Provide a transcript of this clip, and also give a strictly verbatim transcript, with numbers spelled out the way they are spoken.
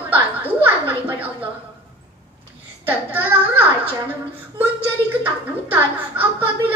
Bantuan daripada Allah. Tentera raja menjadi ketakutan apabila